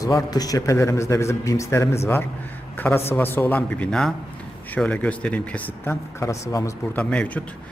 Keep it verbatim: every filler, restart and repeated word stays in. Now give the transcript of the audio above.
Var. Dış cephelerimizde bizim bimslerimiz var. Kara sıvası olan bir bina. Şöyle göstereyim kesitten. Kara sıvamız burada mevcut.